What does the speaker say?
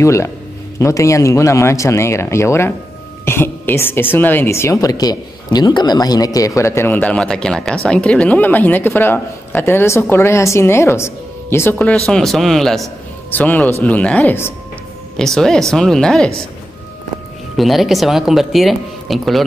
Yula. No tenía ninguna mancha negra. Y ahora es una bendición porque yo nunca me imaginé que fuera a tener un dálmata aquí en la casa. Increíble, no me imaginé que fuera a tener esos colores así negros. Y esos colores son los lunares. Eso es, son lunares. Lunares que se van a convertir en color.